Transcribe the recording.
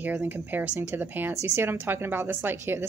Here, then comparison to the pants. You see what I'm talking about? This like here, this.